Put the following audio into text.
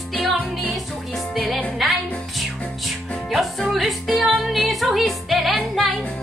On, niin suhistele näin. Jos sun lysti on, niin suhistele näin.